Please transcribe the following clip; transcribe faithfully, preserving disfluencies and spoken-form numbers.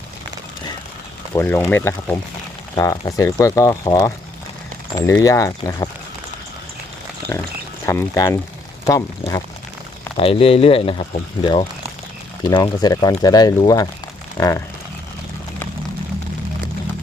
ฝนลงเม็ดแล้วครับผมก็เกษตรกรก็ขอ อนุญาตนะครับ ทำการซ่อมนะครับ ไปเรื่อยๆนะครับผมเดี๋ยว พี่น้องเกษตรกรจะได้รู้ว่าอ่า